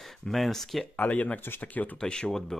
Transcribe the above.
męskie, ale jednak coś takiego tutaj się odbywa.